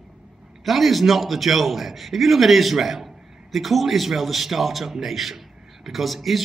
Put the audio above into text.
That is not the goal here. If you look at Israel, they call Israel the startup nation because